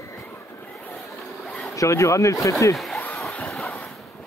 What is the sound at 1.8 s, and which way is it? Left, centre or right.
Speech, left.